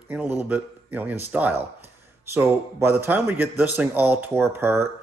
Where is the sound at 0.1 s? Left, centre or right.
Centre.